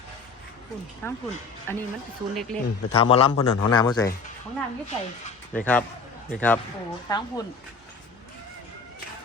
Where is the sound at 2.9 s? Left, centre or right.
Centre.